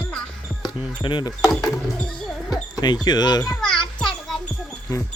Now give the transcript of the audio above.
കണ്ടു കണ്ടു. അയ്യോ. വാച്ചാണ് കാണിച്ചത്.